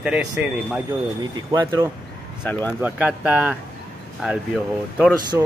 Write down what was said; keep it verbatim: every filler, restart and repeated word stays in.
trece de mayo de dos mil veinticuatro, saludando a Cata, al viejo Torso.